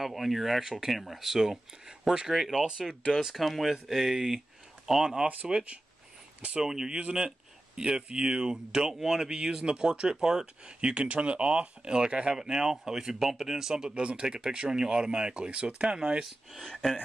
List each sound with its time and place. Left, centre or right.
0.0 s speech: centre
6.6 s speech: centre
7.0 s speech: right
10.4 s speech: right
16.5 s speech: centre